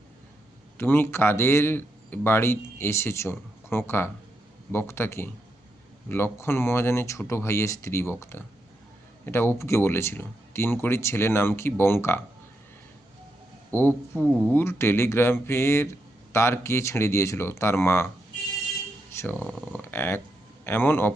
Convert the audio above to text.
তুমি কাদের বাড়ি এসেছো? খোকা। বক্তাকে? লক্ষণ মহাজনের ছোট ভাইয়ের স্ত্রী। বক্তা। এটা অপুকে বলেছিল। তিন কড়ির ছেলের নাম কি? বঙ্কা। অপুর টেলিগ্রাফের তার কে ছিঁড়ে দিয়েছিল? তার মা। এক এমন।